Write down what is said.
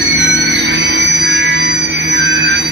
(no speech)